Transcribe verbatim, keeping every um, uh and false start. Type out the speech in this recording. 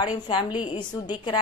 Family issue दिख रहा।